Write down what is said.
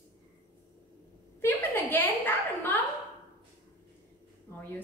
Filming again, that Mom. Oh, you.